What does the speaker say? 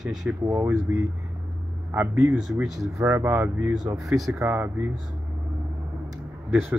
Relationship will always be abuse, which is verbal abuse or physical abuse, disrespect.